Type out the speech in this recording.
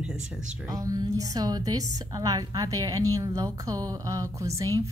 His history. So this, like, are there any local cuisine?